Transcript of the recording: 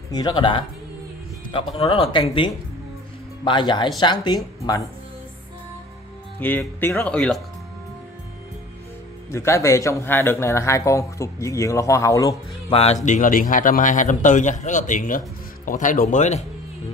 Nghe rất là đã. Các bác nó rất là căng tiếng, ba giải sáng tiếng mạnh, nghe tiếng rất là uy lực. Được cái về trong hai đợt này là hai con thuộc diện là hoa hậu luôn, và điện là điện 220 240 nha, rất là tiện nữa. Các bạn thấy độ mới này.